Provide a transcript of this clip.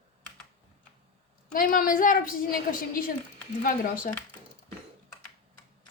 No i mamy 0,82 grosze.